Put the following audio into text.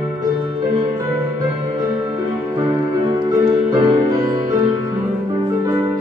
(no speech)